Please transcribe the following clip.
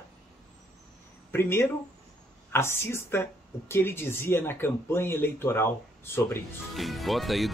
Primeiro, assista o que ele dizia na campanha eleitoral sobre isso. Quem vota.